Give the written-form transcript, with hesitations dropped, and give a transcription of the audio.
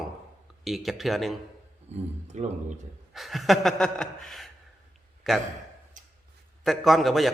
อีกจักเทื่อหนึ่ง ก็ลงดูจ้ะ ก็แต่ก่อนก็บ่อยาก